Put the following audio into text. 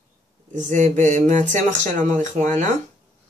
זה מהצמח של המריחואנה.